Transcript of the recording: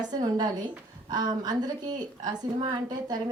Person ఉండాలి. అందరికీ ఆ సినిమా అంటే తెర.